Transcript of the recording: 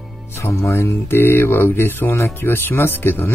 3万円では売れそうな気はしますけどね。